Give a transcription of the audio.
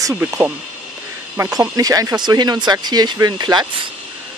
Zu bekommen. Man kommt nicht einfach so hin und sagt, hier, ich will einen Platz.